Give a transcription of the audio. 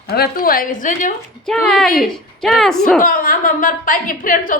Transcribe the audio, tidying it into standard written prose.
હવે તું આવીશ, જોજે હો. ક્યાં આવીશ? ક્યાં છો? તું તો આમાં મારી પાકી ફ્રેન્ડ છો.